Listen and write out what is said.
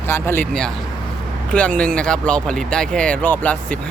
การผลิตเนี่ย เครื่องหนึ่งนะครับเราผลิตได้แค่รอบละ